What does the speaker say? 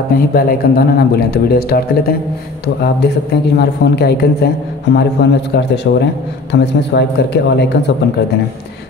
में ही bell icon दबाना ना भूलें। तो वीडियो स्टार्ट कर लेते हैं। तो आप देख सकते हैं कि हमारे फ़ोन के आइकन्स हैं, हमारे फ़ोन में इस प्रकार से शो हो रहे हैं। तो हम इसमें स्वाइप करके all icons open कर देना है।